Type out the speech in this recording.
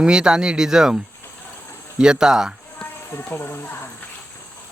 सुमित आणि डिजम येता.